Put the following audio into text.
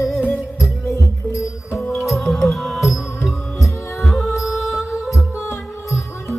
ไม่คืนคม หลงกลคน